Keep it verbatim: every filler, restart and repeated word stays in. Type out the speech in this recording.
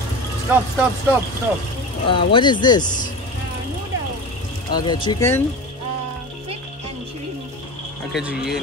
Stop stop stop stop. Uh, what is this? Uh, noodle. Okay, chicken. Uh, fish and shrimp. Okay जी, ये।